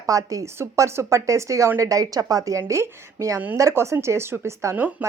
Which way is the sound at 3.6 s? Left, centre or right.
Right.